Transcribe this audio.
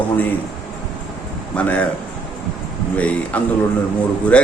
তখনই মানে এই আন্দোলনের মোড় ঘুরে।